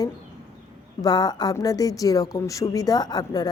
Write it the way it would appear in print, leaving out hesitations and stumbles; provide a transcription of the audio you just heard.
বা আপনাদের যেরকম সুবিধা আপনারা।